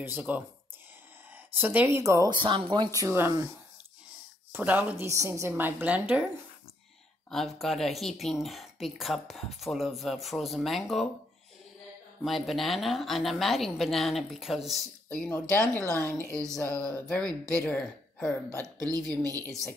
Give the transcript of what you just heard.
Years ago. So there you go. So I'm going to put all of these things in my blender. I've got a heaping big cup full of frozen mango, my banana, and I'm adding banana because, you know, dandelion is a very bitter herb, but believe you me, it's a